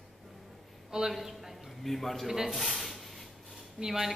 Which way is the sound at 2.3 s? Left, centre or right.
Centre.